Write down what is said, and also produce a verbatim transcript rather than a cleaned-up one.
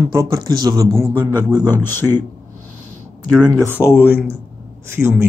Properties of the movement that we're going to see during the following few minutes.